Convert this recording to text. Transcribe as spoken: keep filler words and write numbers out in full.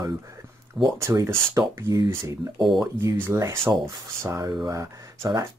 what to either stop using or use less of. So, uh, so that's